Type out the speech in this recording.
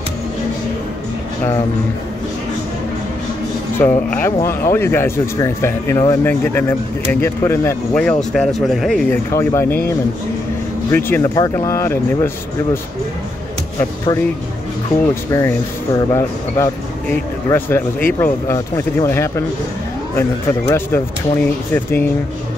So I want all you guys to experience that, and then get put in that whale status where they, hey, they call you by name and greet you in the parking lot, and it was a pretty cool experience for about eight. The rest of that was April of 2015 when it happened, and for the rest of 2015.